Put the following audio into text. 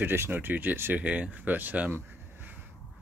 Traditional jiu-jitsu here, but.